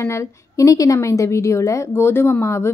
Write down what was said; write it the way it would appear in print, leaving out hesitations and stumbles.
இன்றைக்கி நம்ம இந்த வீடியோவில் கோதுமை மாவு.